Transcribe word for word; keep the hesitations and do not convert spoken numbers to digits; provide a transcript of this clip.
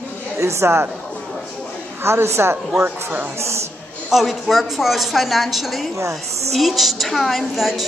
Is that, how does that work for us? Oh, it worked for us financially? Yes. Each time that